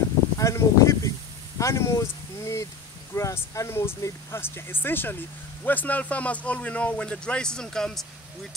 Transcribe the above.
Animal keeping. Animals need grass, animals need pasture. Essentially, West Nile farmers, all we know, when the dry season comes, we